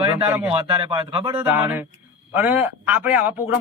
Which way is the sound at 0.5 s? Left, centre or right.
Right.